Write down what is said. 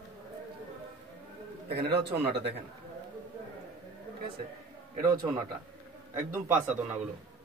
দেখেন এটা হচ্ছে ওড়নাটা, দেখেন, ঠিক আছে, এটা হচ্ছে ওড়নাটা, একদম 5 হাত ওড়নাগুলো।